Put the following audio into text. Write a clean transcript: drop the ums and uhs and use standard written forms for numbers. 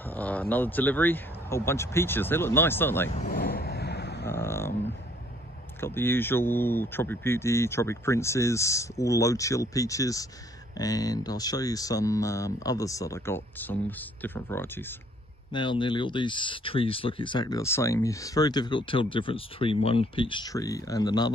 Another delivery, whole bunch of peaches. They look nice, don't they? Got the usual Tropic Beauty, Tropic Princes, all low chill peaches, and I'll show you some others that I got, some different varieties. Now nearly all these trees look exactly the same. It's very difficult to tell the difference between one peach tree and another.